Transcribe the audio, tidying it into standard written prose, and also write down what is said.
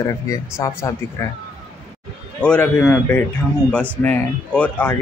तरफ ये साफ-साफ दिख रहा है। और अभी मैं बैठा हूँ बस में और आगे।